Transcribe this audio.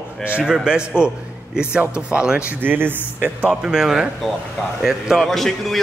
Shiver Bass, ô, esse alto-falante deles é top mesmo, né? É top, cara. É top. Eu achei que não ia.